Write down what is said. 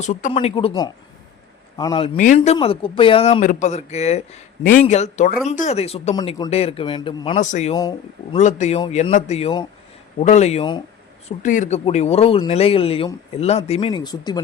சுத்தம் பண்ணி கொடுக்கும். ஆனால் மீண்டும் அது குப்பையாகாமல் இருப்பதற்கு நீங்கள் தொடர்ந்து அதை சுத்தம் பண்ணி கொண்டே இருக்க வேண்டும். மனசையும் உள்ளத்தையும் எண்ணத்தையும் உடலையும் சுற்றி இருக்கக்கூடிய உறவு நிலைகளையும் எல்லாத்தையுமே நீங்கள் சுத்தி பண்ணி.